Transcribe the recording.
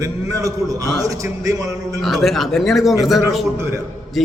തന്നെ നടക്കുള്ളൂ. ആ ഒരു ചിന്തയും ആളുകളുടെ അതന്നെയാണ് കോൺഗ്രസ് വോട്ട് വരിക.